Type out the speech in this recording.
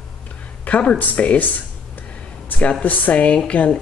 Cupboard space. It's got the sink and